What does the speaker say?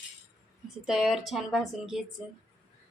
असं तव्यावर छान भाजून घ्यायचं.